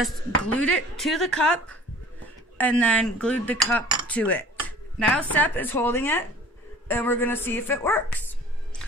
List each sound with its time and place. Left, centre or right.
0.0 s speech: centre